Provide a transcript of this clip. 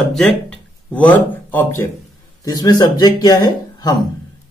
Subject, verb, object. तो इसमें subject क्या है? हम।